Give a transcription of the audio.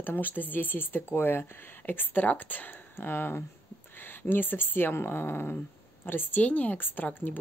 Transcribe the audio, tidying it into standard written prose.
Потому что здесь есть такой экстракт, не совсем растение, экстракт, не буду.